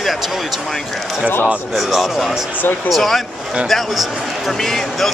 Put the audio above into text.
That totally to Minecraft. That's awesome. That is awesome. So cool. So that was, for me, those.